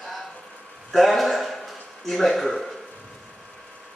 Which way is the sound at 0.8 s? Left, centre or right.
Centre.